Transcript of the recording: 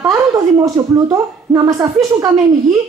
Πάρουν το δημόσιο πλούτο, να μας αφήσουν καμένη γη.